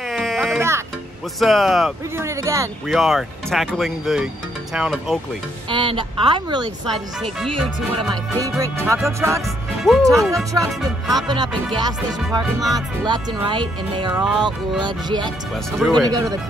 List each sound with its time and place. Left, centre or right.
0.1 s music: centre
1.4 s speech: centre
5.7 s music: centre
6.9 s speech: centre
7.9 s music: centre
11.2 s music: centre
15.5 s speech: centre
16.1 s music: centre